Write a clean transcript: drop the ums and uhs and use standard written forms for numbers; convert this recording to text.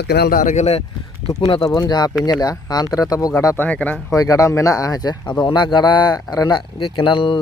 ᱠᱮᱱᱮᱞ ᱫᱟᱜ ᱨᱮᱜᱮ ᱞᱮ ᱛᱩᱯᱩᱱᱟ ᱛᱟᱵᱚᱱ, ᱡᱟᱦᱟᱸ ᱯᱮ ᱧᱮᱞᱮᱜᱼᱟ ᱦᱟᱱᱛᱮ ᱨᱮ ᱛᱟᱵᱚ ᱜᱟᱰᱟ ᱛᱟᱦᱮᱸ ᱠᱟᱱᱟ, ᱦᱳᱭ ᱜᱟᱰᱟ ᱢᱮᱱᱟᱜᱼᱟ, ᱦᱮᱸ ᱪᱮ᱾ ᱟᱫᱚ ᱚᱱᱟ ᱜᱟᱰᱟ ᱨᱮᱱᱟᱜ ᱜᱮ ᱠᱮᱱᱮᱞ᱾